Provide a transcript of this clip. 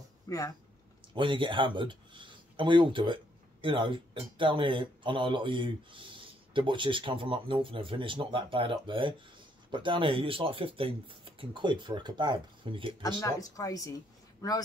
Yeah. When you get hammered, and we all do it, you know, down here, I know a lot of you that watch this come from up north and everything, it's not that bad up there. But down here, it's like 15 fucking quid for a kebab when you get pissed up. And that is crazy. When I was